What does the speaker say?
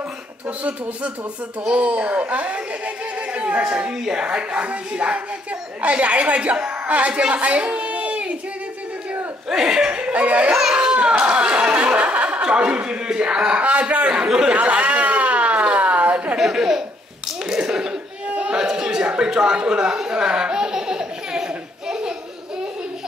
吐丝吐丝吐丝吐，哎，这。你看小鱼眼还一起来，哎，俩人一块叫，哎，叫吧，哎，叫叫叫叫叫，哎呀呀！抓住抓住蜘蛛侠了！啊，抓住蜘蛛侠了！啊，抓住！啊，蜘蛛侠被抓住了，对吧？